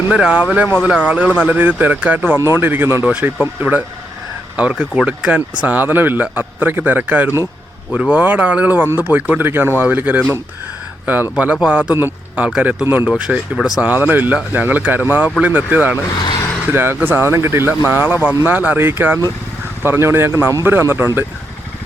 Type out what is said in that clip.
ഇന്ന് രാവിലെ മുതൽ ആളുകൾ നല്ല രീതിയിൽ തിരക്കായിട്ട് വന്നുകൊണ്ടിരിക്കുന്നുണ്ട്. പക്ഷേ ഇപ്പം ഇവിടെ അവർക്ക് കൊടുക്കാൻ സാധനമില്ല, അത്രയ്ക്ക് തിരക്കായിരുന്നു. ഒരുപാട് ആളുകൾ വന്ന് പോയിക്കൊണ്ടിരിക്കുകയാണ്. മാവേലിക്കരയിൽ നിന്നും പല ഭാഗത്തുനിന്നും ആൾക്കാർ എത്തുന്നുണ്ട്. പക്ഷേ ഇവിടെ സാധനമില്ല. ഞങ്ങൾ കരുനാഗപ്പള്ളിയിൽ നിന്ന് എത്തിയതാണ്. പക്ഷേ ഞങ്ങൾക്ക് സാധനം കിട്ടിയില്ല. നാളെ വന്നാൽ അറിയിക്കാമെന്ന് പറഞ്ഞുകൊണ്ട് ഞങ്ങൾക്ക് നമ്പർ തന്നിട്ടുണ്ട്.